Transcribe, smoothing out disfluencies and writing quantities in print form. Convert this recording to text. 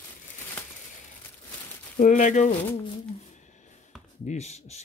Lego. These.